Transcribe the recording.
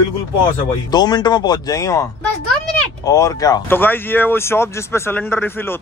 बिल्कुल पास है भाई, 2 मिनट में पहुंच जाएंगे वहाँ। बस 2 मिनट। और क्या। तो गाइस ये है वो शॉप जिसपे सिलेंडर रिफिल होता।